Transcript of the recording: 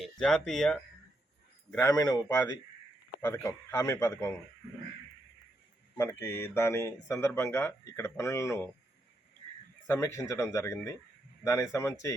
జాతీయ గ్రామీణ ఉపాధి పథకం హామీ పథకం మనకి దాని సందర్భంగా ఇక్కడ పనులను సమీక్షించడం జరిగింది. దానికి సంబంధించి.